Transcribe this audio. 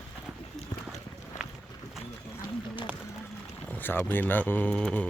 Ang sabi ng